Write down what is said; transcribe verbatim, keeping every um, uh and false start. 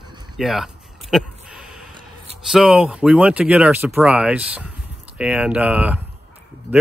Yeah. So we went to get our surprise, and uh,